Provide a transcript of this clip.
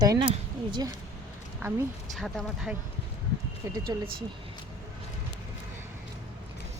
তাই না? এই যে আমি ছাতা মাথায় হেঁটে চলেছি।